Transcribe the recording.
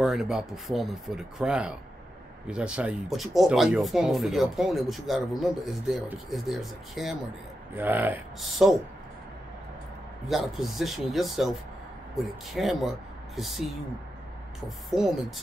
Worrying about performing for the crowd, because that's how you. But while you performing for your opponent, what you got to remember is there's a camera there. Yeah. So you got to position yourself where the camera can see you performing.